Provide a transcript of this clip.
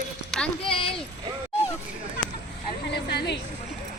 Uncle.